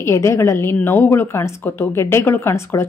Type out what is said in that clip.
ಎದೆಗಳಲ್ಲಿ ನೋವುಗಳು ಕಾಣಿಸ್ಕೋತು, ಗೆಡ್ಡೆಗಳು ಕಾಣಿಸ್ಕೊಳ್ಳೋ.